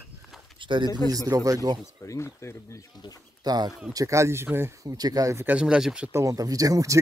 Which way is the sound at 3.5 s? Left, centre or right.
Right.